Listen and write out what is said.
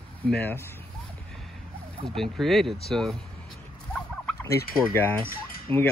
Mess has been created. So these poor guys, and we got